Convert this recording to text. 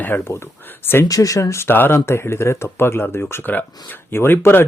ಹೇಳ್ಬೋದು. Sensation star ಅಂತ ಹೇಳಿದರೆ ತಪ್ಪಾಗ್ಲಾರ್ದು ವೀಕ್ಷಕರ. ಇವರಿಬ್ಬರ.